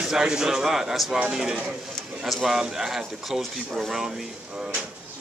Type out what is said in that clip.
Impacted me a lot. That's why I had to close people around me.